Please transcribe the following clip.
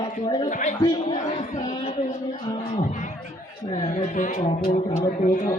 สวยครับทิ้งซ้ายตรงนี้อ้าว แม่ไม่ตรงออกผู้รักษาประตูก็